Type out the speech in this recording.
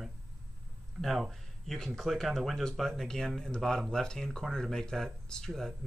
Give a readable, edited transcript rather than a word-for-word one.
Now, you can click on the Windows button again in the bottom left-hand corner to make that